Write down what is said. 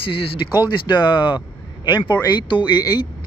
They call this the M4A2A8.